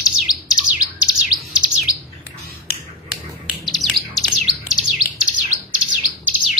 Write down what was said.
(no speech)